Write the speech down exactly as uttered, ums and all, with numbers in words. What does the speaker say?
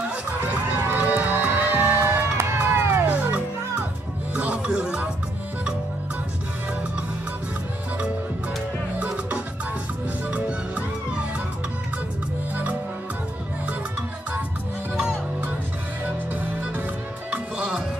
Y'all feel it. Five.